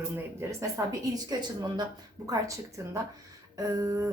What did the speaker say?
Yorumlayabiliriz. Mesela bir ilişki açılımında bu kart çıktığında